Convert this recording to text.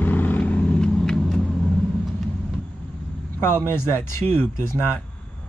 Problem is that tube does not